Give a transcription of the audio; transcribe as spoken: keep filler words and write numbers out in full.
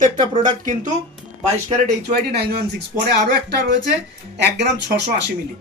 প্রত্যেকটা প্রোডাক্ট কিন্তু বাইশ carat H U I D nine one six। পরে আরো একটা রয়েছে এক গ্রাম ছশো আশি মিলি।